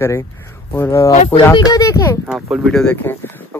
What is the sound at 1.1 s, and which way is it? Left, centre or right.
Speech, left.